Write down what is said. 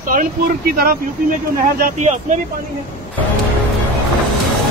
सहारनपुर की तरफ यूपी में जो नहर जाती है उसमें भी पानी है।